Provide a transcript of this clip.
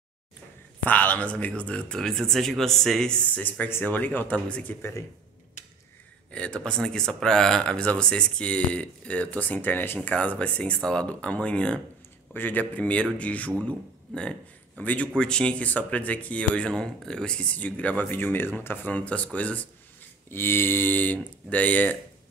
Fala, meus amigos do YouTube, tudo certo com vocês? Espero que sim. Eu vou ligar outra luz aqui, peraí. Tô passando aqui só pra avisar vocês que eu tô sem internet em casa, vai ser instalado amanhã. Hoje é dia 1º de julho, né? É um vídeo curtinho aqui só pra dizer que hoje eu esqueci de gravar vídeo mesmo, tá fazendo outras coisas. E daí